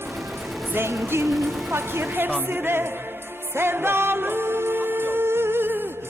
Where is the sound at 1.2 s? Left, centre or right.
Centre.